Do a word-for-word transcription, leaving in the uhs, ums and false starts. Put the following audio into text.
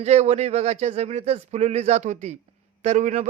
म्हणजे वन विभागाच्या जमिनीतच फुलवली जात होती. तर वन.